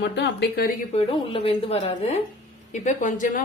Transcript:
மட்டும் அப்படியே கருகி போயிடும், உள்ள வெந்து வராது. இப்போ கொஞ்சமா